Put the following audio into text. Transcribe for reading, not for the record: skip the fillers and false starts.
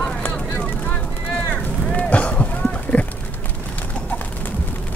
Oh, man.